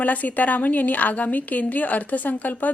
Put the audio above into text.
निर्मला सीतारामन यांनी आगामी केंद्रीय अर्थसंकल्प.